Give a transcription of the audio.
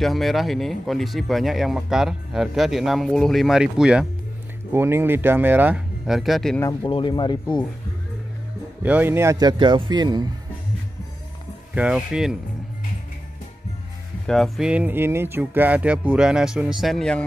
Lidah merah ini kondisi banyak yang mekar, harga di 65.000 ya. Kuning lidah merah harga di 65.000. Yo, ini aja Gavin. Gavin ini juga ada Burana Sunsen yang